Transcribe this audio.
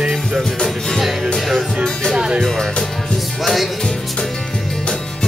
Names under them in the beginning of the show so you see who they are. Wagon.